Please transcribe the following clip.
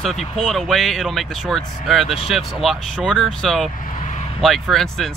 So if you pull it away, it'll make the shorts or the shifts a lot shorter. So like for instance,